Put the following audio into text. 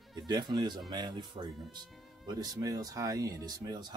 It definitely is a manly fragrance, but it smells high-end. It smells